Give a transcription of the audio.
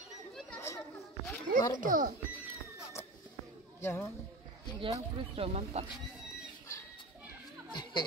Marba. Jangan. Jangan Kristo mantap.